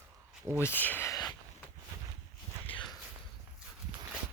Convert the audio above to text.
Ось.